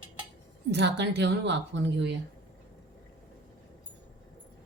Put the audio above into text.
झाकण ठेवून वाफवून घेऊया.